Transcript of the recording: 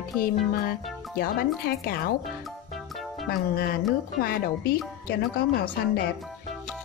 Thêm vỏ bánh há cảo bằng nước hoa đậu biếc cho nó có màu xanh đẹp.